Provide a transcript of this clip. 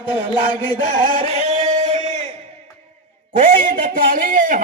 लागे रे। कोई दकाळी।